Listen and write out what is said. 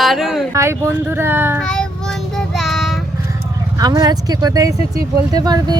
High বন্ধুরা। High বন্ধুরা, আমরা আজকে কোথায় এসেছি বলতে পারবে?